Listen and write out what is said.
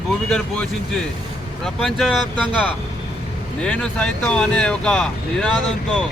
భూమికను పోషించి ప్రపంచవ్యాప్తంగా నేను సైతం అనే ఒక నినాదంతో.